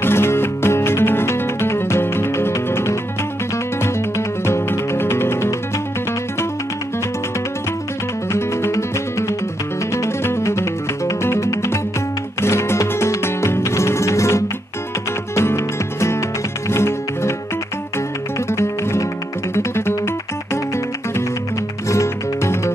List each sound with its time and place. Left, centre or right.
0.0 s music: left
4.5 s music: left
8.3 s music: left
10.0 s music: left
18.5 s music: left
21.8 s music: left